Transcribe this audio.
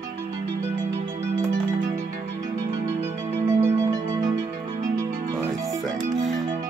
I think.